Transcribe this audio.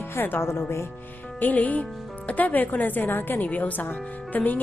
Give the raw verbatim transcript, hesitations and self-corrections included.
ဟန့်သွားသလိုပဲ။အေးလေအသက်ပဲခုနှစ်ဆယ်နားကပ်နေပြီဥစ္စာသမီး။